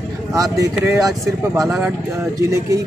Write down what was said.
आप देख रहे हैं आज सिर्फ बालाघाट जिले के ही।